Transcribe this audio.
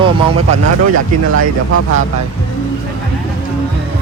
มองไปก่อนนะโดอยากกินอะไร เดี๋ยวพ่อพาไป